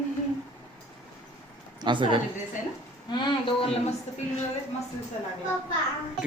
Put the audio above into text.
असं कर. ड्रेस आहे ना? दोघांना मस्त, पिलूला लय मस्त दिसायला लागला.